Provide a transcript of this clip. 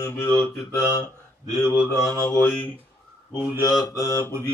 বিরচিতা দেবদানবৈ পূজিতা।